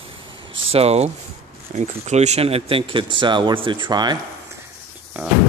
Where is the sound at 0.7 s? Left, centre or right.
Right.